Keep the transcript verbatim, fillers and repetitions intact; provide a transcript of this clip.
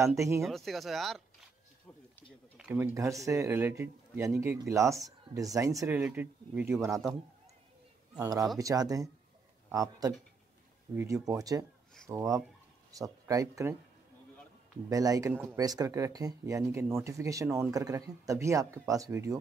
जानते ही हैं यार कि मैं घर से रिलेटेड यानी कि ग्लास डिज़ाइन से रिलेटेड वीडियो बनाता हूँ। अगर आप भी चाहते हैं आप तक वीडियो पहुँचे तो आप सब्सक्राइब करें, बेल आइकन को प्रेस करके रखें, यानी कि नोटिफिकेशन ऑन करके रखें, तभी आपके पास वीडियो।